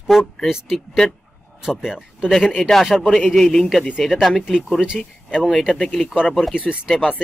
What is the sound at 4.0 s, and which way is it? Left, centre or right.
Speech, centre.